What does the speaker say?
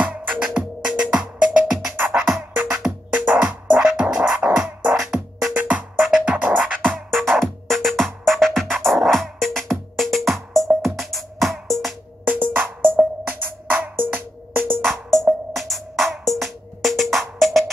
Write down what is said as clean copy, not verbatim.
(no speech)